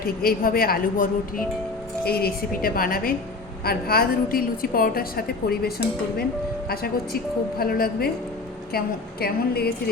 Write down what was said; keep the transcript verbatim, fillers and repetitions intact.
ঠিক এইভাবে আলু বরবটির এই রেসিপিটা বানাবেন আর ভাত, রুটি, লুচি, পরোটার সাথে পরিবেশন করবেন। আশা করছি খুব ভালো লাগবে। কেমন কেমন লেগেছে?